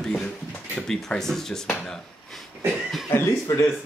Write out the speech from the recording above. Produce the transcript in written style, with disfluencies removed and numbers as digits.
The beet prices just went up. At least for this.